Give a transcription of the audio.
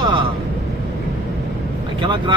Aquela